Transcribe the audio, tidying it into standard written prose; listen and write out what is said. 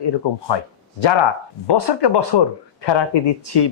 এরকম হয়, যারা বছরকে বছর থেরাপি দিচ্ছি।